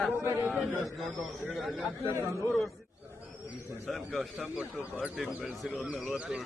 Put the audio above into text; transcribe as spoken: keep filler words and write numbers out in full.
Sir, ಕಷ್ಟಪಟ್ಟು party ಬೆಳೆಸಿರೋ ನಲವತ್ತು.